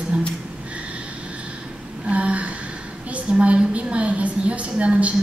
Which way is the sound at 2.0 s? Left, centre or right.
Right.